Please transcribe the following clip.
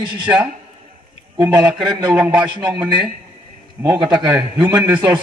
Shisha, kumba la kren da u rangbah shnong mynne, mo, kata ka human resource.